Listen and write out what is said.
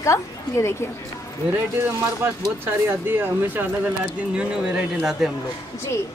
का ये देखिए, वेराइटीज हमारे पास बहुत सारी आती है, हमेशा अलग अलग आती है, new new variety लाते हैं हम लोग। जी।